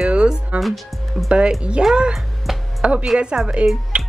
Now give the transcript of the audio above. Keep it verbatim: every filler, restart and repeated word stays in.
Um, but yeah, I hope you guys have a